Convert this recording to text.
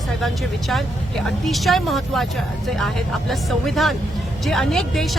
साहेबांचे विचार हे अतिशय महत्त्वाचे आहेत. आपलं संविधान जे अनेक देश.